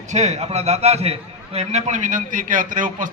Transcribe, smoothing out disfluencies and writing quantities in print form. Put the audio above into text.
છે, આપણા દાતા છે, તો એમને પણ વિનંતી કે અત્રે ઉપસ્થિત.